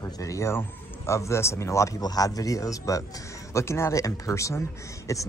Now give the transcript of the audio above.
Video of this. I mean, a lot of people had videos, but looking at it in person, it's